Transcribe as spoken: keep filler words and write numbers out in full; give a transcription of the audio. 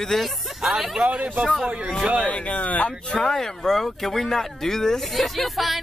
This? I wrote it before. You're good. Oh my God. I'm trying, bro. Can we not do this? Did you find